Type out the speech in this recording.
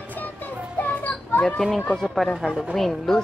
Ya tienen cosas para Halloween.